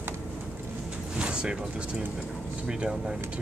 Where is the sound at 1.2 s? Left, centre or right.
Centre.